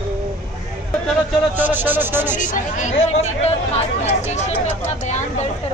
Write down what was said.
चलो चलो चलो चलो चलो। तकरीबन 1 घंटे तक खार पुलिस स्टेशन में अपना बयान दर्ज।